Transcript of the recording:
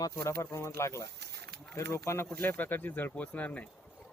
थोडाफार प्रमाणात लागला तर रोपांना कुठल्याही प्रकारची झळ पोहोचणार नाही.